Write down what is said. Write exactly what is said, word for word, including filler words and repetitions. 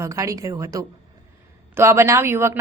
ભગાડી ગયો હતો. તો આ બનાવ યુવકના.